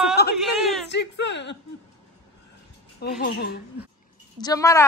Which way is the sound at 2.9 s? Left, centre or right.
Left.